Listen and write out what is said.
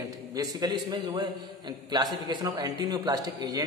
Basically इसमें जो है classification of antineoplastic agent.